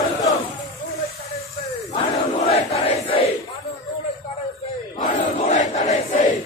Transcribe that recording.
மனு நூலை தடை செய். மனு நூலை தடை செய். மனு நூலை தடை செய்.